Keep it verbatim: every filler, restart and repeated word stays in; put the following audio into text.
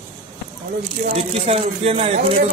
Dicky sir उठिए ना, एक मिनट।